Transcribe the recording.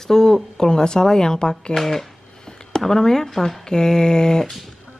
Itu kalau nggak salah yang pakai apa namanya? Pakai